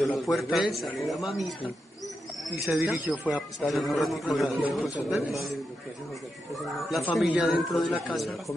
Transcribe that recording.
La puerta, sale la mamita y se dirigió, fue a estar un ratico con sus bebés. La familia dentro de la casa.